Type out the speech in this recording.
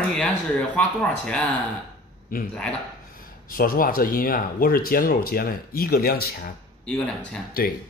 音源是花多少钱来的？说实话，这音源我是捡漏捡的，一个2000。一个2000。对。